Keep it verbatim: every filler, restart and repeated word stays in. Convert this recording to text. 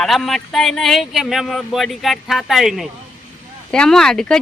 ભાડા મટતાય નહીં કે મેં બોડી કાર્ડ થતાય નહીં. તેમાં હાડકા.